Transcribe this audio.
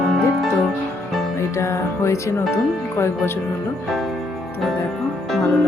মন্দির। তো এটা হয়েছে নতুন, কয়েক বছর হলো। তো দেখো ভালো।